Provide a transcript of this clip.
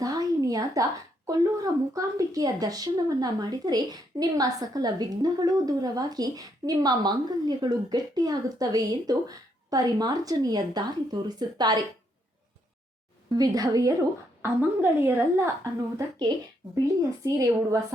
ದಾಯಿನಿಯಾದ ಕೊಲ್ಲೂರ ಮೂಕಾಂಬಿಕೆಯ ದರ್ಶನವನ್ನು ಮಾಡಿದರೆ ನಿಮ್ಮ ಸಕಲ ವಿಘ್ನಗಳೂ ದೂರವಾಗಿ ನಿಮ್ಮ ಮಾಂಗಲ್ಯಗಳು ಗಟ್ಟಿಯಾಗುತ್ತವೆ ಎಂದು ಪರಿಮಾರ್ಜನೆಯ ದಾರಿ ತೋರಿಸುತ್ತಾರೆ. ವಿಧವೆಯರು ಅಮಂಗಳಿಯರಲ್ಲ ಅನ್ನುವುದಕ್ಕೆ ಬಿಳಿಯ ಸೀರೆ ಉಡುವ.